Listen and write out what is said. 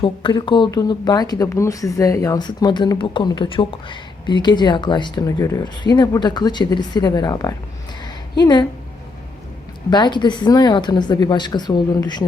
Çok kırık olduğunu, belki de bunu size yansıtmadığını, bu konuda çok bilgece yaklaştığını görüyoruz. Yine burada kılıç yedilisiyle beraber. Yine belki de sizin hayatınızda bir başkası olduğunu düşünüyorsunuz.